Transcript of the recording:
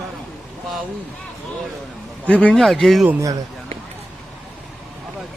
ပါဘူး။ ဒီပင်ညအကျေးဇူးကိုမြင်လဲ။